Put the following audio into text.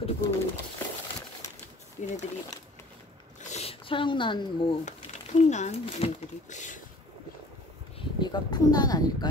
그리고 얘네들이 서양난, 뭐 풍란, 얘네들이 얘가 풍란 아닐까요?